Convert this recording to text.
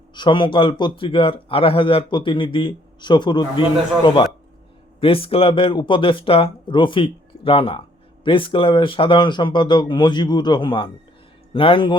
সমকাল পত্রিকার 2500 প্রতিনিধি সফরউদ্দিন প্রভাত, প্রেস ক্লাবের উপদেষ্টা রফিক রানা, প্রেস ক্লাবের সাধারণ সম্পাদক মজিবুর রহমান, নারায়ণগঞ্জ।